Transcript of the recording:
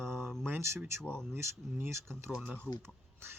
менше відчувала, ніж контрольна група.